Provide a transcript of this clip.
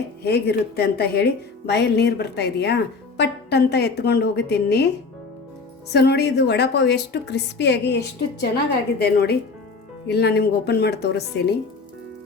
ಹೇಗಿರುತ್ತೆ ಅಂತ ಹೇಳಿ. ಬಾಯಲ್ಲಿ ನೀರು ಬರ್ತಾ ಇದೆಯಾ? ಪಟ್ ಅಂತ ಎತ್ಕೊಂಡು ಹೋಗಿ ತಿನ್ನಿ. ಸೊ ನೋಡಿ, ಇದು ವಡಾಪಾವ್ ಎಷ್ಟು ಕ್ರಿಸ್ಪಿಯಾಗಿ ಎಷ್ಟು ಚೆನ್ನಾಗಾಗಿದೆ ನೋಡಿ. ಇಲ್ಲಿ ನಾನು ನಿಮ್ಗೆ ಓಪನ್ ಮಾಡಿ ತೋರಿಸ್ತೀನಿ.